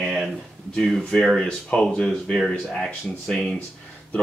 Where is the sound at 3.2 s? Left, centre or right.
Centre.